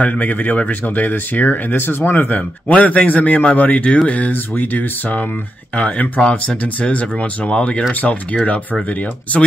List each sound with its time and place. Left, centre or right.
0.0 s speech: left
2.7 s speech: left
5.8 s speech: left